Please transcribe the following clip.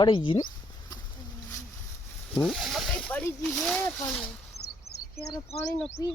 પડી ગઈ ને? મકઈ પડી ગઈ છે, પણ ત્યારે પાણીનો પી.